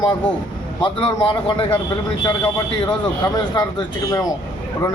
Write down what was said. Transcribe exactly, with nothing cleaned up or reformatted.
మాకు మద్దులూరు మాలకొండయ్య గారు పిలుపునిచ్చారు కాబట్టి ఈరోజు కమిషనర్ దృష్టికి మేము రెండు.